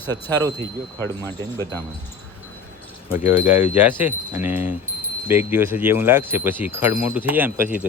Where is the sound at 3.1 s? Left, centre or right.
Centre.